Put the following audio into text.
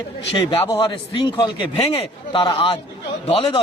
সেই ব্যবহারের শৃঙ্খলকে ভেঙে তারা আজ দলে দলে।